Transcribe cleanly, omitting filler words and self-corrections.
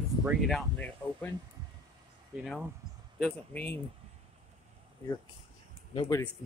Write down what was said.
Bring it out in the open, you know, doesn't mean nobody's.